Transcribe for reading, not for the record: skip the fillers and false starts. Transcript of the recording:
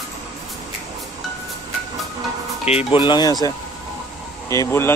Cable lang yan, sir. Cable lang.